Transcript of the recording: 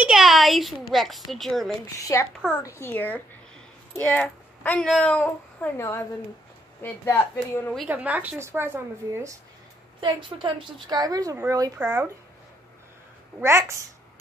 Hey guys, Rex the German Shepherd here. Yeah, I know I haven't made that video in a week. I'm actually surprised on the views. Thanks for 10 subscribers. I'm really proud. Rex.